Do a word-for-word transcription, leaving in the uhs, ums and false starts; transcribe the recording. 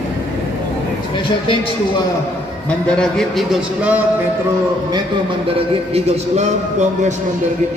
Special thanks to uh, Mandaragit Eagles Club, Metro Metro Mandaragit Eagles Club, Congress Mandaragit.